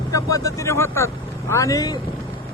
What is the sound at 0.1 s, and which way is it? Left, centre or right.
Speech, centre.